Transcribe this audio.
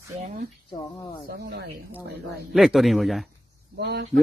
แสง 200 200 ของข่อย 100 เลขตัวนี้บ่ยาย บ่